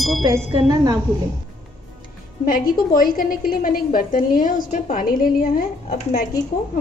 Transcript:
को प्रेस करना ना भूलें। मैगी को बॉईल करने के लिए मैंने एक बर्तन लिया है, उसमें पानी ले लिया है। अब मैगी को हम